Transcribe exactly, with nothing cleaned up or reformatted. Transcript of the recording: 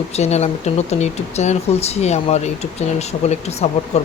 Channel, আমি একটা নতুন ইউটিউব চ্যানেল খুলছি। আমার ইউটিউব চ্যানেল সকলে একটু সাপোর্ট করবেন।